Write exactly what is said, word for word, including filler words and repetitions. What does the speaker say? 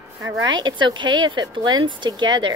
All right, it's okay if it blends together.